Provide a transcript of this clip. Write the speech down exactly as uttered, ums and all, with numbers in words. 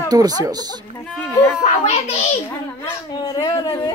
Turcios.